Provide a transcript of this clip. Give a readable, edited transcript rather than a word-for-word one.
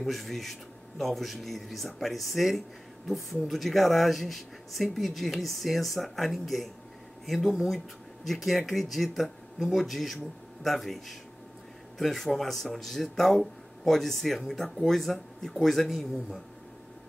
Temos visto novos líderes aparecerem do fundo de garagens sem pedir licença a ninguém, rindo muito de quem acredita no modismo da vez. Transformação digital pode ser muita coisa e coisa nenhuma.